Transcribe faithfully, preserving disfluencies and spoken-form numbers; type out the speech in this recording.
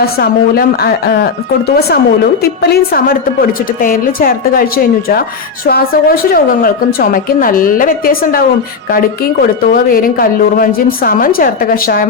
സമൂലം കൊടുത്തുവ സമൂലവും തിപ്പലിയും സമം എടുത്ത് പൊടിച്ചിട്ട് തേനിൽ ചേർത്ത് കഴിച്ചു കഴിഞ്ഞു വെച്ചാൽ ശ്വാസകോശ രോഗങ്ങൾക്കും ചുമയ്ക്കും നല്ല വ്യത്യാസം ഉണ്ടാവും. കടുക്കയും കൊടുത്തുവ വേരും കല്ലൂർ മഞ്ചിയും സമം ചേർത്ത കഷായം.